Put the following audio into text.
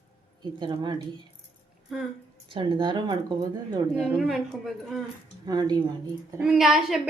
ಈ ಥರ ಮಾಡಿ. ಸಣ್ಣದಾರು ಮಾಡ್ಕೋಬೋದು, ದೊಡ್ಡದಾರು ಮಾಡ್ಕೋಬೋದು. ಮಾಡಿ ಮಾಡಿ ಈ ಥರ. ನಿಮ್ಗೆ ಯಾವ ಶೇಪ್.